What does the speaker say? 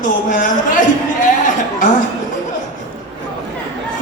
ตูมฮะ เฮ้ยพี่แอร์ อ่ะ